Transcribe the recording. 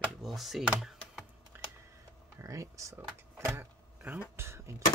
We will see. Alright, so get that out. Thank you.